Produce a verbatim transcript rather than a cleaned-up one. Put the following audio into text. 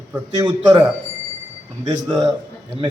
ಪ್ರತಿ ಉತ್ತರ ನಮ್ಮ ದೇಶದ ಹೆಮ್ಮೆ.